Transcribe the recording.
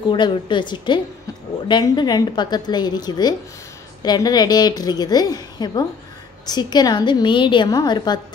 கூட விட்டு வச்சுட்டு ரெண்டும் ரெண்டு பக்கத்தில் இருக்குது, ரெண்டும் ரெடி ஆகிட்டு இருக்குது. இப்போ சிக்கனை வந்து மீடியமாக ஒரு 10.